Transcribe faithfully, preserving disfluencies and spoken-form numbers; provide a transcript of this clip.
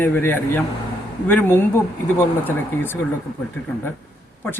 ഇവരെ അറിയാം. ഇവർ മുമ്പും ഇതുപോലുള്ള ചില കേസുകളിലൊക്കെ പെട്ടിട്ടുണ്ട്. പക്ഷേ.